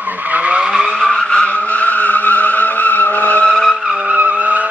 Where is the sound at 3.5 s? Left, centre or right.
Centre.